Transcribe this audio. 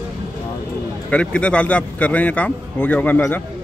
करीब कितने साल से आप कर रहे हैं ये काम? हो गया होगा अंदाज़ा?